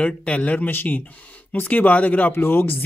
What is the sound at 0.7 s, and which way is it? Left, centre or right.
Speech, left.